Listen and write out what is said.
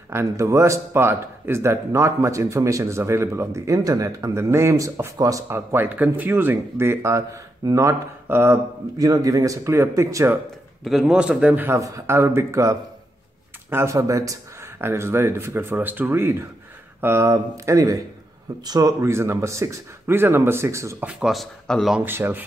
And the worst part is that not much information is available on the internet, and the names, of course, are quite confusing. They are not, giving us a clear picture, because most of them have Arabic alphabets, and it is very difficult for us to read. Anyway, so reason number six. Reason number six is, of course, a long shelf